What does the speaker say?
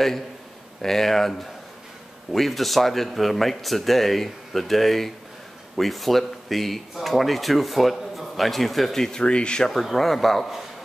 And we've decided to make today the day we flip the 22-foot 1953 Shepherd Runabout.